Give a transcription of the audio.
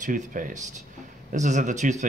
Toothpaste. This isn't the toothpaste.